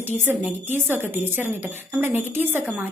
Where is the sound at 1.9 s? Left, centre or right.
Right.